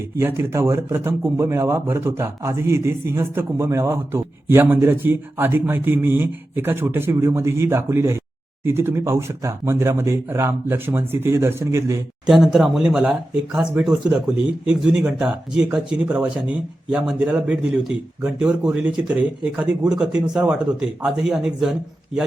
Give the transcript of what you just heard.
या तीर्थावर प्रथम कुंभ मेळावा भरत होता. आजही इथे सिंहस्थ कुंभ मेळावा होतो. या मंदिराची अधिक माहिती मी एका छोट्याशा व्हिडिओमध्येही दाखवलेली आहे, तिथे तुम्ही पाहू शकता. मंदिरामध्ये राम, लक्ष्मण, सीतेचे दर्शन घेतले. त्यानंतर अमोलने मला एक खास भेटवस्तू दाखवली, एक जुनी घंटा, जी एका चीनी प्रवाशाने या मंदिराला भेट दिली होती. घंटेवर कोरलेली चित्रे एखादी गूढ कथेनुसार वाटत होते. आजही अनेक जण या.